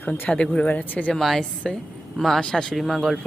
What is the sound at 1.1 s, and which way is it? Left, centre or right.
Speech, centre.